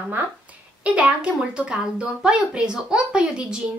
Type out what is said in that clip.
Ed è anche molto caldo. Poi ho preso un paio di jeans.